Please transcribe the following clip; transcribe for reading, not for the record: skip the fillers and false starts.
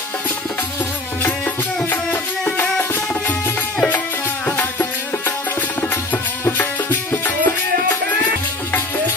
मोरे तुम बिन बिगड़े काज सब मोरे।